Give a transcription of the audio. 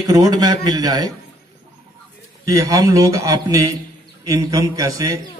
एक road map मिल जाए कि हम लोग अपनी इनकम कैसे।